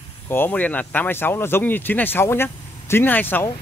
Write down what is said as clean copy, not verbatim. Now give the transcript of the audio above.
Có model là 826, nó giống như 926 nhá. 926.